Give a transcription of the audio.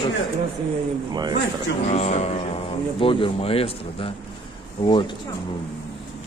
Маэстро. Блогер, маэстро, да. Вот.